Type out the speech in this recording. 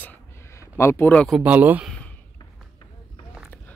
মালপোড়া খুব ভালো।